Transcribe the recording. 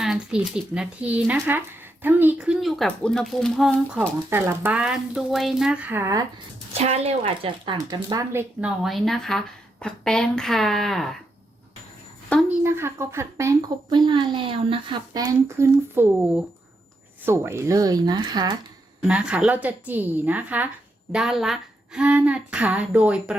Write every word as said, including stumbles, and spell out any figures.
ณ สี่สิบ นาทีนะคะ ทั้งนี้ขึ้นอยู่กับอุณหภูมิห้องของแต่ละบ้านด้วยนะคะ ช้าเร็วอาจจะต่างกันบ้างเล็กน้อยนะคะ พักแป้งค่ะ ตอนนี้นะคะก็พักแป้งครบเวลาแล้วนะคะ แป้งขึ้นฟู สวยเลยนะคะนะคะ เราจะจี่นะคะ ด้านละ ห้า นาทีโดยประ